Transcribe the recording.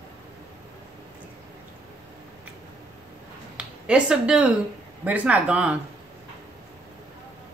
It's subdued, but it's not gone.